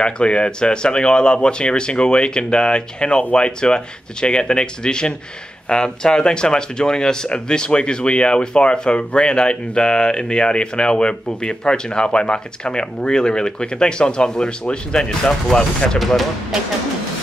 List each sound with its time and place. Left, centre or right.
0.0 s speech: left